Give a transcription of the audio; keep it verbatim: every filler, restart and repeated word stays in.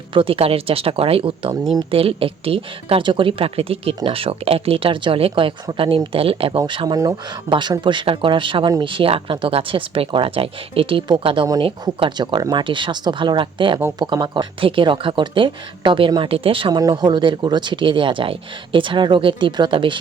প্রতিকারের চেষ্টা করাই উত্তম। নিম তেল একটি কার্যকরী প্রাকৃতিক কীটনাশক। এক লিটার জলে কয়েক ফোঁটা নিম তেল এবং সামান্য বাসন পরিষ্কার করার সাবান মিশিয়ে আক্রান্ত গাছে স্প্রে করা যায়। এটি পোকা দমনে খুব কার্যকর। মাটির স্বাস্থ্য ভালো রাখতে এবং পোকামাকড় থেকে রক্ষা করতে টবের মাটিতে সামান্য হলুদের গুঁড়ো ছিটিয়ে দেওয়া যায়। এছাড়া রোগের তীব্রতা বেশি।